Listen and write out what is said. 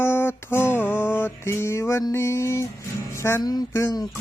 โทษที่วันนี้ ฉันเพิ่ง